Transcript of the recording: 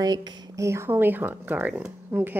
Like a hollyhock garden, okay?